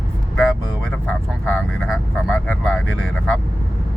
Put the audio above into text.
ได้เบอร์ไว้ทั้ง3ช่องทางเลยนะฮะ สามารถ add ไลน์ได้เลยนะครับ